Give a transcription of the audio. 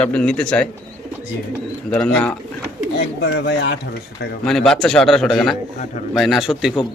আপনি নিতে চায়, জি ভাই। ধরেন না। একবারে ভাই 1800 টাকা। মানে বাচ্চা সহ 1800 টাকা না? 1800। ভাই না, সত্যি খুব।